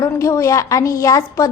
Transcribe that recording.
घेऊया आणि याच.